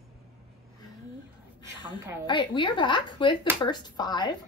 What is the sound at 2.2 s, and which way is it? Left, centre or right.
Speech, centre.